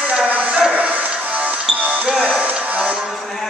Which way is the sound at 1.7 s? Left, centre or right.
Right.